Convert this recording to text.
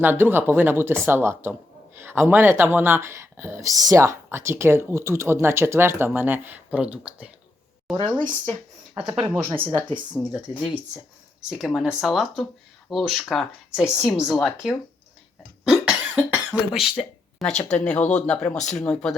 Одна друга повинна бути салатом. А в мене там вона вся, а тільки отут одна четверта в мене продукти. Море листя, а тепер можна сідати снідати. Дивіться, скільки в мене салату. Ложка — це 7 злаків. Вибачте, начебто не голодна, прямо слюною.